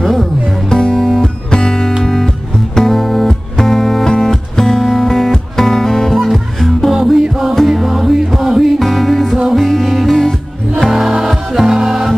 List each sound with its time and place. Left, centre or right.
0.0 s music: centre
0.7 s music: centre
6.9 s music: centre
8.7 s music: centre
10.9 s music: centre